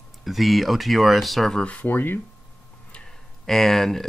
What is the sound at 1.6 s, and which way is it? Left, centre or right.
Speech, left.